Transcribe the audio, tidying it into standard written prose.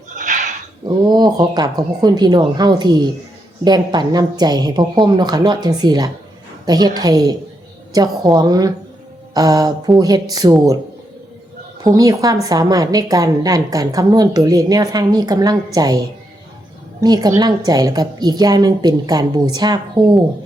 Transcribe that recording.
โอ้ ขอกราบขอบพระคุณพี่น้องเฮาที่แบ่งปันน้ำใจให้พ่อพรหมเนาะค่ะเนาะ จั่งซี้ล่ะ ก็เฮ็ดให้เจ้าของ ผู้เฮ็ดสูตร ผู้มีความสามารถในการด้านการคำนวณตัวเลขแนวทางมีกำลังใจ มีกำลังใจ แล้วก็อีกอย่างหนึ่งเป็นการบูชาครู